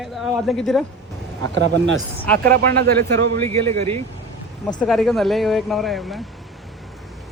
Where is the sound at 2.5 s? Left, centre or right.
Right.